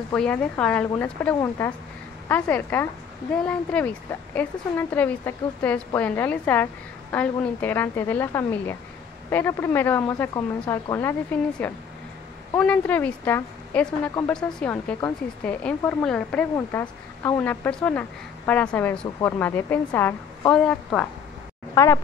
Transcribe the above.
Voy a dejar algunas preguntas acerca de la entrevista. Esta es una entrevista que ustedes pueden realizar a algún integrante de la familia, pero primero vamos a comenzar con la definición. Una entrevista es una conversación que consiste en formular preguntas a una persona para saber su forma de pensar o de actuar. Para